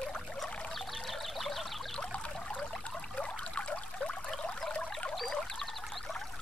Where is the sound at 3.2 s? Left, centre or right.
Left.